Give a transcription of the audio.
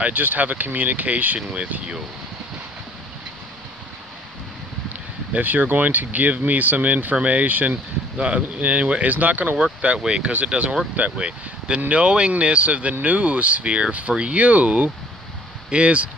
I just have a communication with you. If you're going to give me some information, anyway, it's not going to work that way because it doesn't work that way. The knowingness of the noosphere for you is